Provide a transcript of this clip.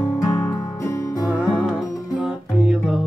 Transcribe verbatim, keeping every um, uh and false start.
On my pillow.